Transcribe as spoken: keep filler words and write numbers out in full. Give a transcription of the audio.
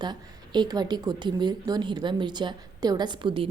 एक वाटी कोथिंबीर, दोन हिरव्या मिरच्या, तेवढाच पुदिना.